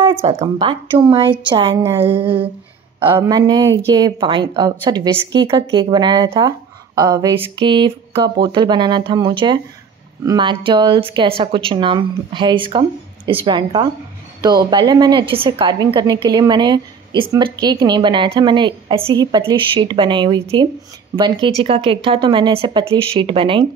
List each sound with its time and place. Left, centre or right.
0.0 s a woman's voice: right
1.8 s a woman's voice: centre
2.1 s a woman's voice: right